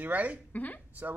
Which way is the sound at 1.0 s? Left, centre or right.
Right.